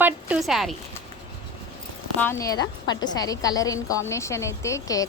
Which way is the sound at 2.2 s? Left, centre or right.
Centre.